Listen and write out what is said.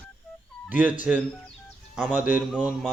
দিয়েছেন আমাদের মন।